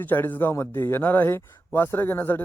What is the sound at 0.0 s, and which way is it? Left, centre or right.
A man's voice, left.